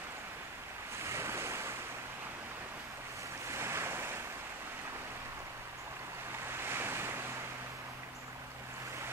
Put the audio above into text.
(no speech)